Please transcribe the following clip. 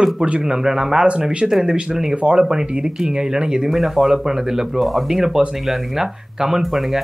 உங்களுக்கு பிடிச்சிருக்குன்னு நம்புறேன். நான் மேலே சொன்ன விஷயத்தில் எந்த விஷயத்தில் நீங்கள் ஃபாலோ பண்ணிட்டு இருக்கீங்க, இல்லைன்னா எதுவுமே நான் ஃபாலோ பண்ணதில்லை ப்ரோ அப்படிங்கிற பர்சனிங்களாக இருந்தீங்கன்னா கமெண்ட் பண்ணுங்கள்.